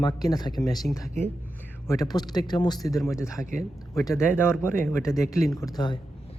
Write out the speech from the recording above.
মাক্কিনা থাকে, মেশিন থাকে, ওইটা প্রত্যেকটা মসজিদের মধ্যে থাকে। ওইটা দেয়, দেওয়ার পরে ওইটা দিয়ে ক্লিন করতে হয়।